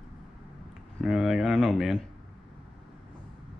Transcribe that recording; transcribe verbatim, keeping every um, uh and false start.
You're like, I don't know, man.